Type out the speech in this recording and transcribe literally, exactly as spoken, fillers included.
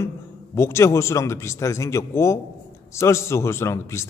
목재 홀수랑도 비슷하게 생겼고 썰스 홀수랑도 비슷하게.